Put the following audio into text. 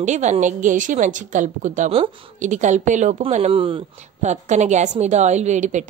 1 egg వేసి మంచిగా కలుపుకుందాము. ఇది కలిపేలోపు మనం పక్కన గ్యాస్ మీద ఆయిల్ వేడి.